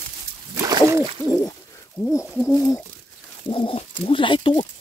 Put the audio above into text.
โอ้โห โอ้โห โอ้โห หลายตัว